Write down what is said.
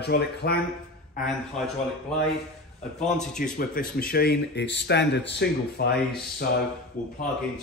Hydraulic clamp and hydraulic blade. Advantages with this machine is standard single phase, so we'll plug into